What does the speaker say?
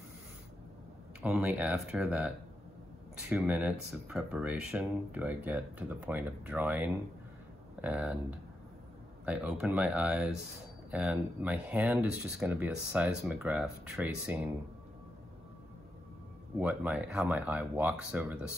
Only after that 2 minutes of preparation do I get to the point of drawing, and I open my eyes, and my hand is just going to be a seismograph tracing how my eye walks over the